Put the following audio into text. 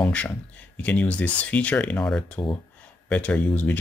Function. You can use this feature in order to better use